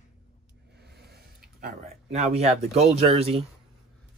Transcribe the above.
All right, now we have the gold jersey.